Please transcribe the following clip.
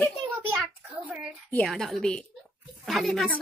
Birthday will be October. Yeah, that would be how many months?